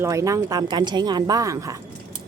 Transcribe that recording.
รอยนั่งตามการใช้งานบ้างค่ะ